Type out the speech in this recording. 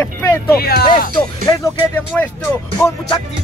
Respeto, esto es lo que demuestro con mucha actitud.